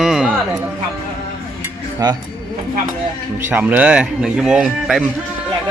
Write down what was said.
เลยทำ ฮะ ทำเลย ฉ่ำเลย1 ชั่วโมงเต็ม